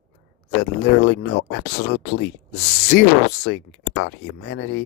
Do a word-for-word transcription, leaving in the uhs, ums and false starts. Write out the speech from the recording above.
They literally know absolutely zero thing about humanity.